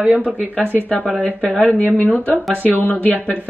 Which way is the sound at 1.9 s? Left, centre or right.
Left.